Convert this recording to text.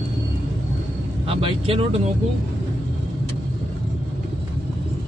ആ ബൈക്കിലോട്ട് നോക്കൂ.